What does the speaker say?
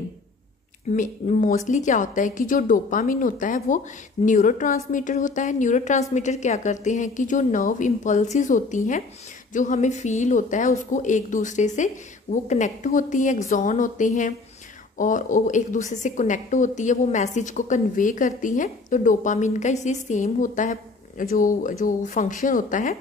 Mostly क्या होता है कि जो डोपामिन होता है वो न्यूरोट्रांसमीटर होता है। न्यूरोट्रांसमीटर क्या करते हैं कि जो नर्व इम्पल्सिस होती हैं, जो हमें फील होता है उसको एक दूसरे से वो कनेक्ट होती है, एक्सॉन होते हैं और वो एक दूसरे से कनेक्ट होती है, वो मैसेज को कन्वे करती है। तो डोपामिन का इसे सेम होता है जो फंक्शन होता है।